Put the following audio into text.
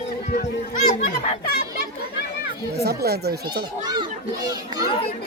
संपला यांचा विषय, चला.